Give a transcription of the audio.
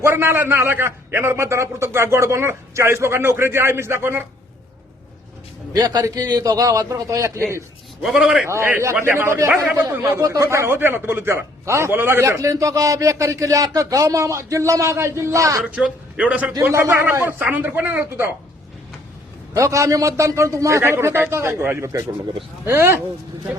कोण आला ना आला का येणार मतदानापुरतं गोड बोलणार, 40 लोकांना नोकरीची आहे मीच दाखवणार. बेकारी केली तो गावात बरं का तो एकले. हो, बरोबर आहे. ए, हा, एकल्याने तो वरती मारा. बस, बस, बस, बेकारी केली. हो, त्याला, हो, त्याला, बोलू त्याला. का? बोलावं लागेल त्याला. एकल्याने तो का बेकारी केली, अख्खा गाव मामा जिल्हा मागाय जिल्हा. तर शोध, एवढं सगळं कोण करतो आराम जिल्हा मागाय. कर, सानंतर कोण येणार तुझा? हो का, आम्ही मतदान करतो. हे काय करू, काय करू, अजिबात काय करू नको बस. ए?